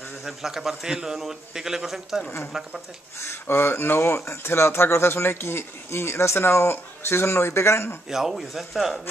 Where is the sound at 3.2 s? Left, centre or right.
Left.